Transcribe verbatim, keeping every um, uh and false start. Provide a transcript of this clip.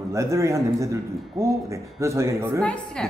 Leathery한 냄새들도 있고, 네. 그래서 저희가 이거를 spicy가.